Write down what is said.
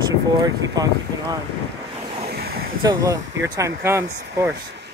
Pushing forward, keep on keeping on. Until your time comes, of course.